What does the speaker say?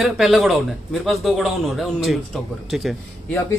मेरा पहला गोडाउन है, मेरे पास 2 गोडाउन हो रहा है, उनमें स्टॉक भर। ठीक है। ये आपकी।